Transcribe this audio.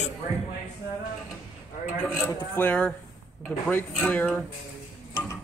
With the flare, the brake flare.